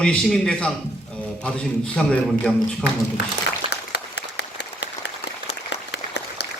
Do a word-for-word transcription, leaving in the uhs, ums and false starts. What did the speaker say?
우리 시민대상 어, 받으신 수상자 여러분께 한번 축하 한번 드리시죠.